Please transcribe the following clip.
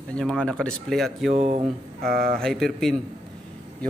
Yan yung mga naka-display at yung hyperpin.